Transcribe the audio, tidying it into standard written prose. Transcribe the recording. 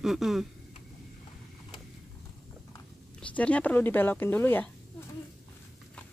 Setirnya perlu dibelokin dulu ya.